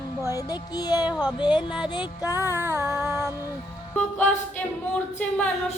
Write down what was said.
ভয় দেখিয়ে হবে না রে কাম। কষ্টে মরছে মানুষ।